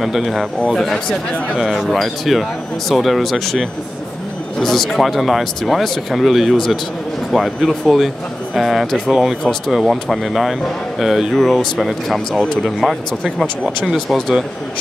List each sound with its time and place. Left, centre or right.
0.0 s speech: centre